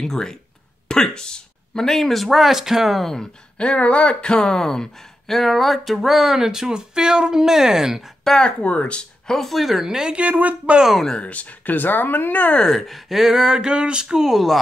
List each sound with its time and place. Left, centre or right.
0.0 s speech: centre
3.0 s speech: centre
3.5 s speech: left; by 8.0 s centre
8.4 s speech: left
9.3 s speech: centre
10.1 s speech: right
11.2 s speech: left
12.5 s speech: centre
12.8 s speech: centre